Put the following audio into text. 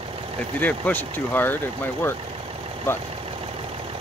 If you didn't push it too hard, it might work. But.